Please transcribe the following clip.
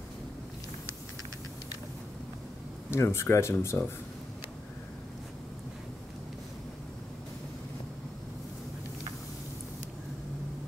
Look at him scratching himself.